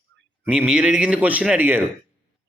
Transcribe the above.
మీరు అడిగింది క్వశ్చన్ అడిగారు.